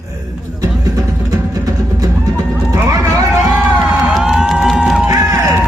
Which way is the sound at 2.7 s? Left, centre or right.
Right.